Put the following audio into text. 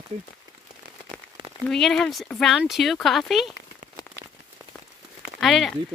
Are we gonna have round two of coffee? I don't know.